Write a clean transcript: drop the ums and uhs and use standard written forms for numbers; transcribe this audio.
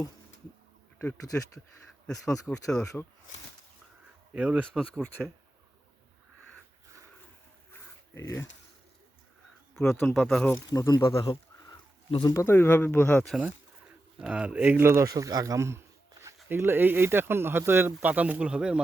একটু একটু চেষ্টা রেসপন্স করছে দর্শক, এও রেসপন্স করছে। এই যে পুরাতন পাতা হোক নতুন পাতা হোক, নতুন পাতা এইভাবে বোঝা যাচ্ছে না। আর এইগুলো দর্শক আগাম, এগুলো এইটা এখন হয়তো এর পাতা মুকুল হবে, এর।